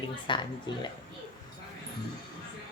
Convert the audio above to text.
เลียงสาจริงๆแหละ